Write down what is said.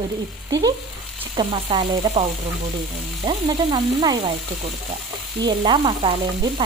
ഒരു ഇത്തിരി ചിക്കൻ മസാലയുടെ പൗഡറും കൂടി ഇടുന്നുണ്ട്. എന്നിട്ട് നന്നായി വഴറ്റി കൊടുക്കുക. ഈ എല്ലാ മസാലേന്റെയും.